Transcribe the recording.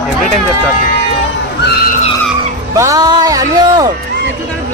Every time they're starting. Bye Anu.